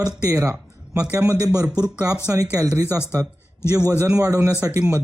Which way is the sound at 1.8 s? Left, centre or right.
Right.